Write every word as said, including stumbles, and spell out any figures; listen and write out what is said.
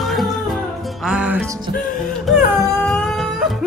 아, 진짜.